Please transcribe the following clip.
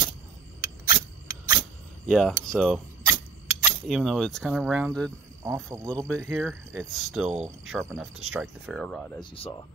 Yeah, so even though it's kind of rounded off a little bit here, it's still sharp enough to strike the ferro rod, as you saw.